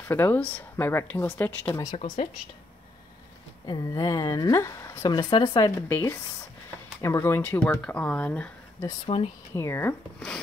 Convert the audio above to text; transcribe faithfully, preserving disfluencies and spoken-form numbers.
For those, my rectangle stitched and my circle stitched. And then, so I'm gonna set aside the base and we're going to work on this one here.